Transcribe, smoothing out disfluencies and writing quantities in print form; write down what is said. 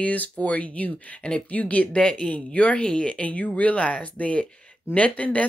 Is for you. And if you get that in your head and you realize that nothing that's